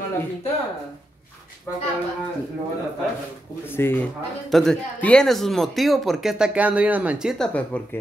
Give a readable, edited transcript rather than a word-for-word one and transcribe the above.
La pintada va a quedar más, lo va a tapar. Sí. Entonces, tiene sus motivos por qué está quedando ahí unas manchitas, pues porque.